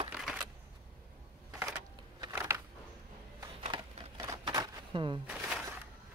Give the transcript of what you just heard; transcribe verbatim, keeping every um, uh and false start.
Hmm.